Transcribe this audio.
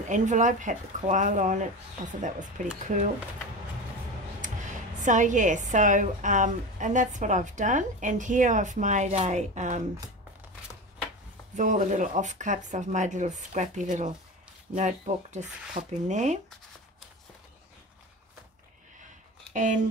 Envelope had the koala on it. I thought that was pretty cool. So yeah, so and that's what I've done. And here I've made a with all the little offcuts, I've made a little scrappy little notebook just pop in there. And